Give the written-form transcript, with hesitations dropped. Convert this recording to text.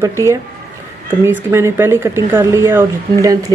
पट्टी है। कमीज़ की मैंने पहले कटिंग कर ली है और जितनी लेंथ।